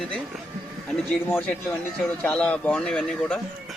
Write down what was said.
ఇది అన్ని జీడి మామిడి చెట్లు అన్ని చాలా బాగున్నాయి ఇవన్నీ కూడా.